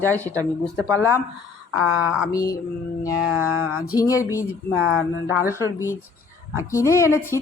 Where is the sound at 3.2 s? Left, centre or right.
Centre.